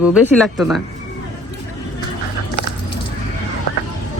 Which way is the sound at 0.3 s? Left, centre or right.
Centre.